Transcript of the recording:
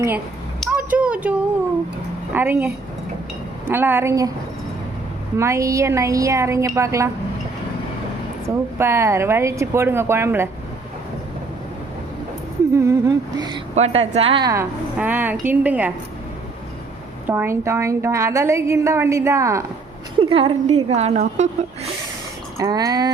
சூ சூ அரைங்க, நல்லா அரைங்க, மைய நைய அரைங்க பார்க்கலாம். சூப்பர். வழிச்சு போடுங்க குழம்புல. போட்டாச்சா? ஆ, கிண்டுங்க. டாயின் டாயின் டாயின். அதாலே கிண்ட வண்டி தான், கரண்டி காணோம். ஆ.